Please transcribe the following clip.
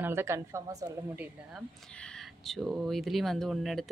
அதனால தான் கன்ஃபார்மாக சொல்ல முடியல. ஸோ இதுலேயும் வந்து ஒன்று எடுத்து.